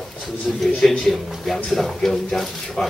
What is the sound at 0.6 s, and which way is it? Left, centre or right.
Speech, centre.